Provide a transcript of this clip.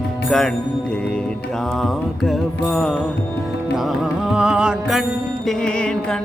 கண்டேன் ராகவா, நான் கண்டேன்.